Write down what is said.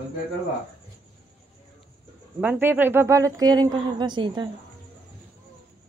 Bond paper ba? Bond paper, ibabalot ko rin pa sa basita.